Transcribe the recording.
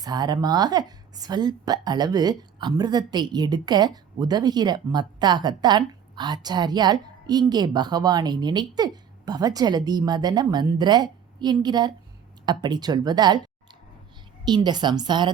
சாரமாக ஸ்வல்ப அளவு அமிர்தத்தை எடுக்க உதவுகிற மத்தாகத்தான் ஆச்சாரியால் இங்கே பகவானை நினைத்து பவஜலதி மதன மந்திர என்கிறார். அப்படி சொல்வதால் இந்த சம்சார